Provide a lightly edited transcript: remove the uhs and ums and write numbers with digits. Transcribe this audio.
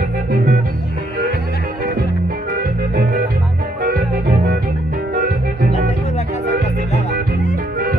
La tengo en la casa castigada.